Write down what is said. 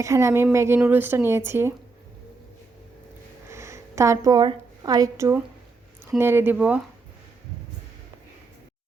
এখানে আমি ম্যাগি নুডলসটা নিয়েছি। তারপর আরেকটু নেড়ে দিব।